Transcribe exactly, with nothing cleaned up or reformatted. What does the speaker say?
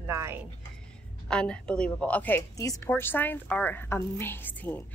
Unbelievable. Okay, these porch signs are amazing.